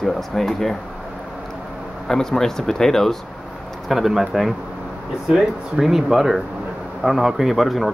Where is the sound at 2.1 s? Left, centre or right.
Centre.